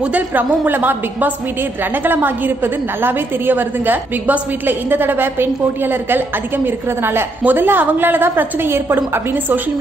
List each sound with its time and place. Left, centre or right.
0.0 s a woman's voice: right